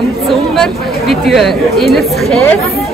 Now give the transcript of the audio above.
Im Sommer, wir tun ihnen Käse.